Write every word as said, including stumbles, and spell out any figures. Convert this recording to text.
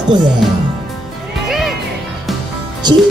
거야.